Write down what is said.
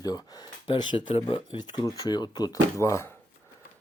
Перше треба відкручую отут два.